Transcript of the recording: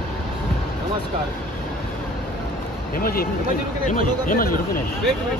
नमस्कार। हेमा जी, हेमा जी, हेमा जी, रुको ना।